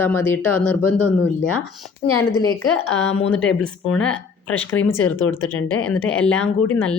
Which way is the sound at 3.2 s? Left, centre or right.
Centre.